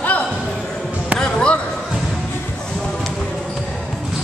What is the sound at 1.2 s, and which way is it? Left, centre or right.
Basketball bounce, centre.